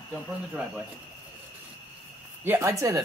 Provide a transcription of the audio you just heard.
Don't burn the driveway. Yeah, I'd say that's